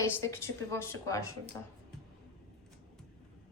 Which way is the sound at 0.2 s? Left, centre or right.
Centre.